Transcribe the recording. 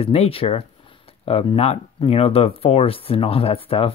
Nature, not, you know, the forests and all that stuff.